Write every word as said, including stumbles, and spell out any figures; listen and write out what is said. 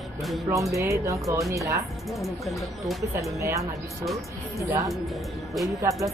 Plan B, donc on est là. Topesa le meilleur na biso ici là. Oyebi ka place.